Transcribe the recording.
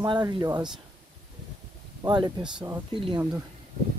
Maravilhosa. Olha, pessoal, que lindo.